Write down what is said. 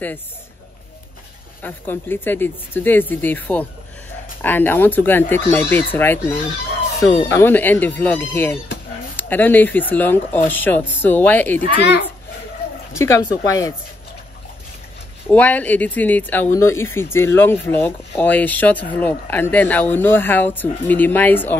Yes, I've completed it. Today is the day 4 and I want to go and take my bed right now. So I want to end the vlog here. I don't know if it's long or short, so while editing it, Chikam, so quiet. While editing it, I will know if it's a long vlog or a short vlog, and then I will know how to minimize or